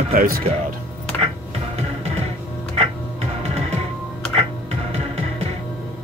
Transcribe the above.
A postcard.